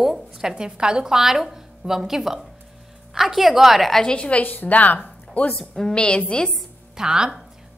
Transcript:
Espero que tenha ficado claro. Vamos que vamos. Aqui agora a gente vai estudar os meses, tá?